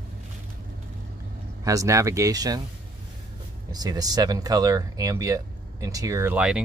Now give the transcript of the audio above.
Has navigation. You see the 7-color ambient interior lighting.